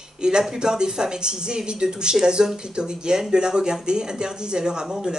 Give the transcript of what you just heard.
Et la plupart des femmes excisées évitent de toucher la zone clitoridienne, de la regarder, interdisent à leur amant de la